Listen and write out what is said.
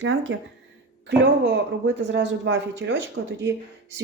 Склянки. Кльово робити зразу два фітільочка, тоді.